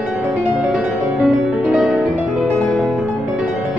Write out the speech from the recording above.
(no speech)